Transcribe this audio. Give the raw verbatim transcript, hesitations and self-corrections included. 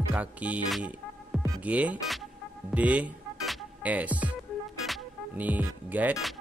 Kaki G, D, S. Ini gate.